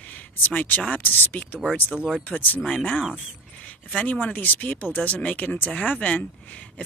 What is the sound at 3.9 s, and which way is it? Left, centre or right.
Speech, left.